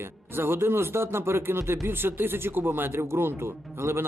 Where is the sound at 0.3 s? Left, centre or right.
Right.